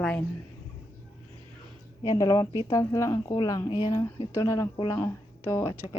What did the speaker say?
Line. Yan, dalawang petals lang ang kulang. Ayan oh, ito na lang kulang oh. Ito at saka.